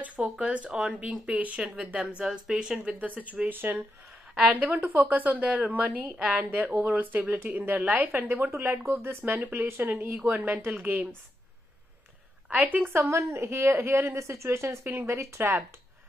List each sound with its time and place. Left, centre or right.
0.0 s a woman's voice: centre
3.0 s speech: right
4.4 s a woman's voice: centre
5.1 s a woman's voice: right
9.0 s a woman's voice: right
10.8 s speech: right
12.4 s speech: right
13.0 s a woman's voice: right